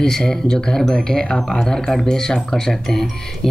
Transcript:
है जो घर बैठे आप आधार कार्ड बेस आप कर सकते हैं।